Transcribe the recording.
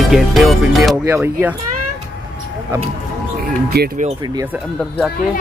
Gateway of India हो गया भैया। अब गेटवे ऑफ इंडिया से अंदर जाके।